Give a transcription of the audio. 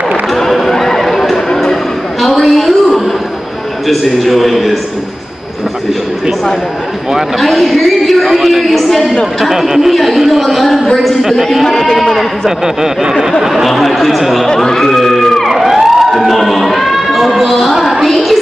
How are you? I'm just enjoying this competition. I heard you earlier, you said, Ate Kuya, you know a lot of words in Filipino. Mahal kita, Uncle and Mama. Oba, thank you.